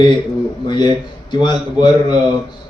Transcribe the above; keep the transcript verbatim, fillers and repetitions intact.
म्हणजे किंवा वर.